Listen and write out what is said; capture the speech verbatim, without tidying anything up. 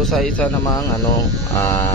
Sa isa namang ano, ah,